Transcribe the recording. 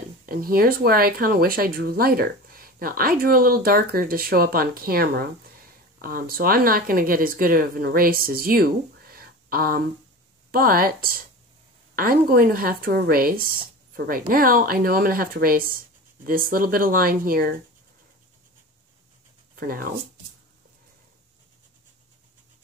And here's where I kind of wish I drew lighter. Now, I drew a little darker to show up on camera, so I'm not going to get as good of an erase as you, but I'm going to have to erase, for right now, I know I'm going to have to erase this little bit of line here for now.